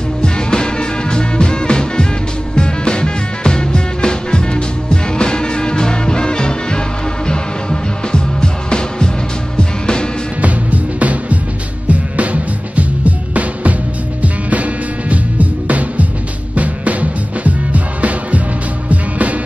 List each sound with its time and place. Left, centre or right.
0.2 s music: left
10.4 s music: right